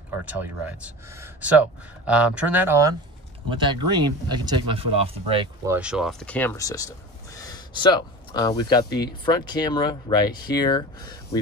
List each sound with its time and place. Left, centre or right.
0.2 s speech: centre
5.8 s speech: centre